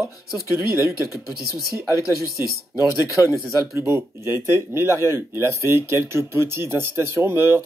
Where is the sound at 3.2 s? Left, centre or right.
Right.